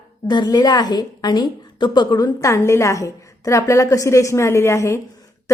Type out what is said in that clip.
धरलेला आहे आणि तो पकडून ताणलेला आहे. तर आपल्याला कशी रेष मिळालेली आहे?